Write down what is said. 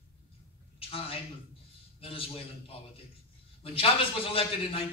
Time of Venezuelan politics. When Chavez was elected in